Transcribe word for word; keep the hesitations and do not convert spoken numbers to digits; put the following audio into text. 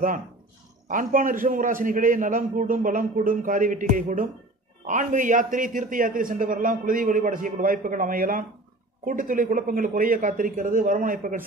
தான். ஆண்பான ரிஷபராசினிகளே, நலம் கூடும், பலம் கூடும், காரிய வெற்றி கைகூடும். ஆன்மீக யாத்திரை, தீர்த்த யாத்திரை சென்று வரலாம். குலதெய்வ வழிபாடு செய்யக்கூடிய வாய்ப்புகள் அமையலாம். கூட்டுத்தொழில் குழப்பங்கள் குறைய காத்திருக்கிறது. வருமான வாய்ப்புகள்.